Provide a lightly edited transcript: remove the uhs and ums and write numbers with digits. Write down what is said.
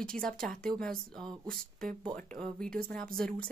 चीज़ आप चाहते हो मैं उस पर वीडियोस में आप ज़रूर से।